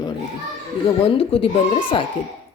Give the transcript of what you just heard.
ನೋಡಿ, ಈಗ ಒಂದು ಕುದಿ ಬಂದರೆ ಸಾಕಿದು.